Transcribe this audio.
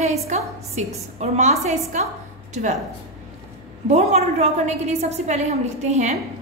है इसका 6 और मास है इसका 12। Bohr model draw करने के लिए सबसे पहले हम लिखते हैं।